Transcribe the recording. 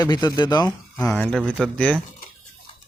ভিতর দিয়ে দাও, হ্যাঁ, এটা ভিতর দিয়ে।